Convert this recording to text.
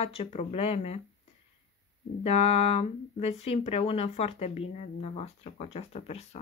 Probleme, dar veți fi împreună foarte bine dumneavoastră cu această persoană.